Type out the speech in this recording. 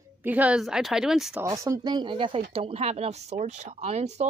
Because I tried to install something. I guess I don't have enough storage to uninstall.